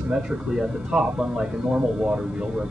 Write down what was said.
Symmetrically at the top, unlike a normal water wheel where